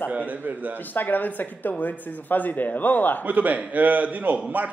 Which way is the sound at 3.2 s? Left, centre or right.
Right.